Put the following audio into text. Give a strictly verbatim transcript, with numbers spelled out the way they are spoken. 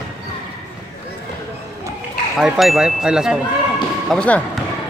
High five, high, ay, last pa. Tapos na.